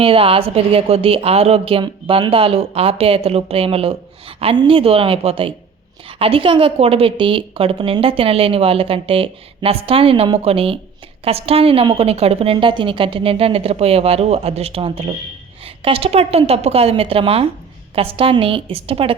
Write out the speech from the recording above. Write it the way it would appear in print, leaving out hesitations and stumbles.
మీద ఆశ పెరిగే కొద్దీ ఆరోగ్యం, బంధాలు, ఆప్యాయతలు, ప్రేమలు అన్నీ దూరం అయిపోతాయి. అధికంగా కూడబెట్టి కడుపు నిండా తినలేని వాళ్ళకంటే నష్టాన్ని నమ్ముకొని, కష్టాన్ని నమ్ముకొని కడుపు నిండా తిని కంటి నిండా నిద్రపోయేవారు అదృష్టవంతులు. కష్టపడటం తప్పు కాదు మిత్రమా, కష్టాన్ని ఇష్టపడక.